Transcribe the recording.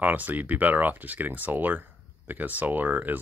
Honestly, you'd be better off just getting solar, because solar is